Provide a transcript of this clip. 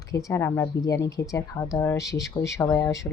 খেয়েছে আর আমরা বিরিয়ানি খেয়েছি। আর খাওয়া দাওয়া শেষ করে সবাই আসলে।